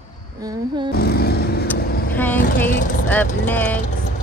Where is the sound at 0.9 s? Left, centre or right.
Left.